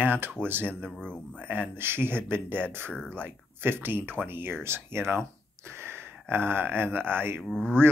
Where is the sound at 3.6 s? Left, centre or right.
Right.